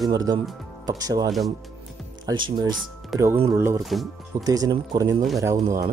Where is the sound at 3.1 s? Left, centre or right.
Centre.